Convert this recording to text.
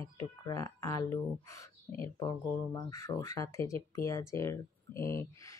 এক টুকরা আলু, এরপর গরু মাংস, সাথে যে পেঁয়াজের।